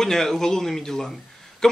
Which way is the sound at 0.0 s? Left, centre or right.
Centre.